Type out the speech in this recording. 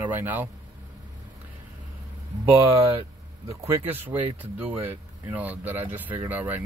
Right now. But the quickest way to do it, you know, that I just figured out right